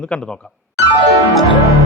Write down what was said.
കണ്ടു നോക്കാം.